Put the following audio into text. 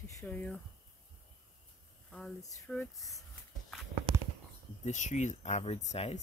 To show you all its fruits. This tree is average size.